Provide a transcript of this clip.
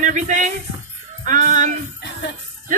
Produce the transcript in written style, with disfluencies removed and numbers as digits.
Everything.